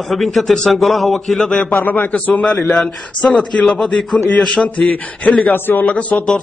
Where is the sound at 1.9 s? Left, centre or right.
Left.